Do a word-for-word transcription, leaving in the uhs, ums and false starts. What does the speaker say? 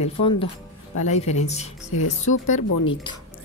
El fondo, va la diferencia. Se ve súper bonito.